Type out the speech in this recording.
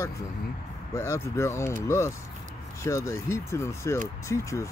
Doctrine, but after their own lusts shall they heap to themselves teachers.